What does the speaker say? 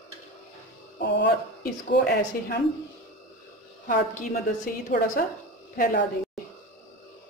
और इसको ऐसे हम हाथ की मदद से ही थोड़ा सा फैला देंगे।